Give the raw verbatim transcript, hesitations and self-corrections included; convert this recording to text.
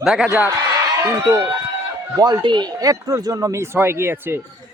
দেখা যাক, কিন্তু বলটি একটুর জন্য মিস হয়ে গিয়েছে।